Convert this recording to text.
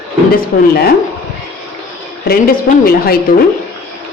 இந்த ஸ்பூனில் 2 ஸ்பூன் மிளகாய்த்தூள்.